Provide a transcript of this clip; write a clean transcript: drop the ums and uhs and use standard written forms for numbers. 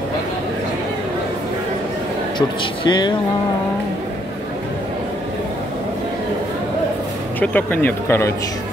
Чурчхела. Чё только нет, короче.